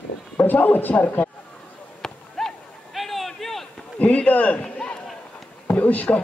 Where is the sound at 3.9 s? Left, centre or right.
Left.